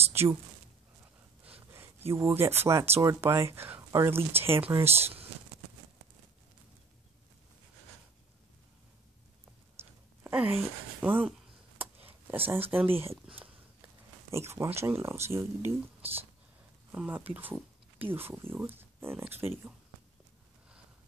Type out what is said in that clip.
You will get flat sword by our elite hammers. Alright, well, guess that's gonna be it. Thank you for watching, and I'll see you dudes on my beautiful, beautiful viewers in the next video.